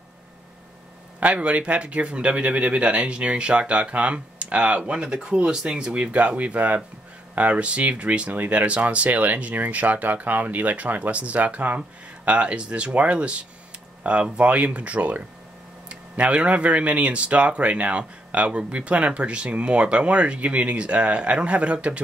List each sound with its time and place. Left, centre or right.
1.2 s speech: right
4.9 s speech: centre
5.9 s speech: right